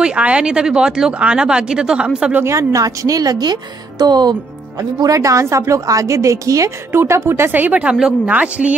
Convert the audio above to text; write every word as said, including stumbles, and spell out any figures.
कोई आया नहीं था, अभी बहुत लोग आना बाकी था, तो हम सब लोग यहाँ नाचने लगे। तो अभी पूरा डांस आप लोग आगे देखिए, टूटा फूटा सही बट हम लोग नाच लिए।